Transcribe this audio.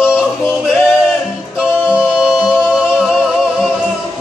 Momentos.